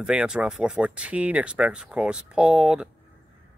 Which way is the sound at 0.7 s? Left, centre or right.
Right.